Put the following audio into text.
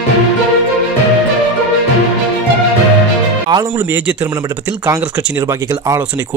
Alangulam AJ திருமண மண்டபத்தில் காங்கிரஸ் கட்சி நிர்வாகிகள் ஆலோசனை.